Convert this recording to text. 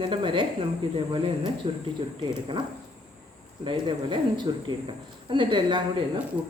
എന്നിടം വരെ നമുക്ക് ഇതേപോലെ ഒന്ന് ചുരുട്ടി ചുരുട്ടി എടുക്കണം. ഇതേപോലെ ഒന്ന് ചുരുട്ടിയെടുക്കാം. എന്നിട്ട് എല്ലാം കൂടി ഒന്ന് കൂട്ടി.